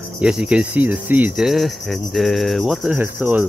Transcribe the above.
Yes, you can see the sea is there, and the water has sort of